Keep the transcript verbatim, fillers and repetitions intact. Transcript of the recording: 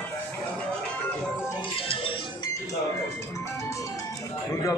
रुक जाओ।